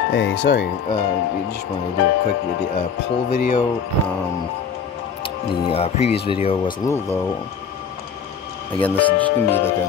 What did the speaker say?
Hey, sorry, I just wanted to do a quick poll video. The previous video was a little low. Again, this is just going to be like a